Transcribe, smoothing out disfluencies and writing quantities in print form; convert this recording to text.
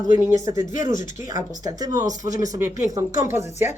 Mi niestety dwie różyczki, albo stety, bo stworzymy sobie piękną kompozycję.